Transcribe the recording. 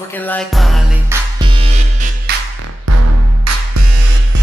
Working like Miley.